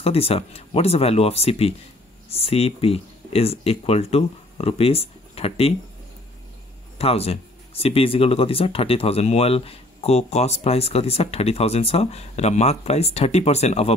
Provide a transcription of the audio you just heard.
कति छ? What is the value of CP? CP is equal to rupees 30,000. CP is equal to कति छ? 30,000. मोबाइलको cost price कति छ? 30,000 छ र mark price 30% अब।